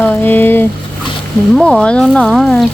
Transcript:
Nws muaj zoo no.